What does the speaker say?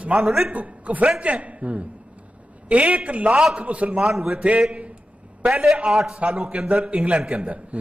मुसलमान हो रहे, फ्रेंच हैं। 1 लाख मुसलमान हुए थे पहले 8 सालों के अंदर इंग्लैंड के अंदर।